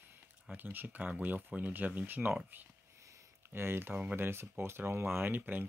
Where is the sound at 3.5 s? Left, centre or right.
Right.